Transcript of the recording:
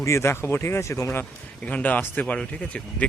ঘুরিয়ে দেখাবো, ঠিক আছে? তোমরা এখানটা আসতে পারো, ঠিক আছে?